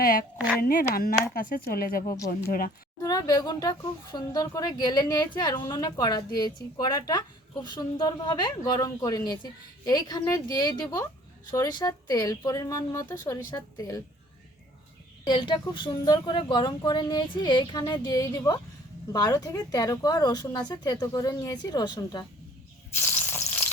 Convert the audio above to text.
এক করে নিয়ে রান্নার কাছে চলে যাব বন্ধুরা। বন্ধুরা, বেগুনটা খুব সুন্দর করে গেলে নিয়েছি আর উনুনে কড়া দিয়েছি। কড়াটা খুব সুন্দরভাবে গরম করে নিয়েছি। এইখানে দিয়ে দিব সরিষার তেল, পরিমাণ মতো সরিষার তেল। তেলটা খুব সুন্দর করে গরম করে নিয়েছি। এইখানে দিয়ে দিব 12 থেকে 13 কোয়া রসুন আছে, থেতো করে নিয়েছি রসুনটা।